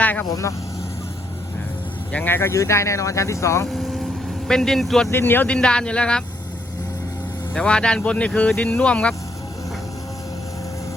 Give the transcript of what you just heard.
ได้ครับผมเนาะ ยังไงก็ยืนได้แน่นอนชั้นที่สอง เป็นดินกรวดดินเหนียวดินดานอยู่แล้วครับ แต่ว่าด้านบนนี่คือดินน่วมครับ